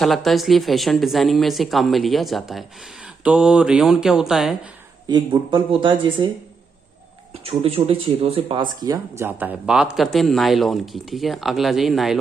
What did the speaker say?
लगता है, इसलिए फैशन डिजाइनिंग में इसे काम में लिया जाता है। तो रेयॉन क्या होता है, एक वुड पल्प होता है जिसे छोटे छोटे छेदों से पास किया जाता है। बात करते हैं नायलॉन की, ठीक है। अगला जाइए।